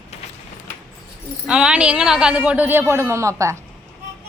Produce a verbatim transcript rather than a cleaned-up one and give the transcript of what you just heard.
மாமா, நீ எங்கே உட்காந்து போட்டு உரியா போடு மாமா. அப்போ.